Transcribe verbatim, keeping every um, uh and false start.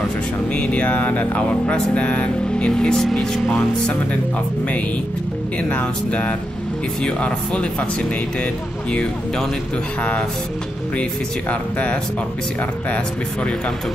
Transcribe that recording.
Social media that our president, in his speech on seventeenth of May, he announced that if you are fully vaccinated, you don't need to have pre-P C R test or P C R test before you come to.